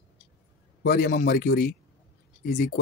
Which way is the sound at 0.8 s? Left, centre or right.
Left.